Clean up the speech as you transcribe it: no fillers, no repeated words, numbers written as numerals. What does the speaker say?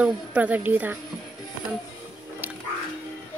Little brother do that.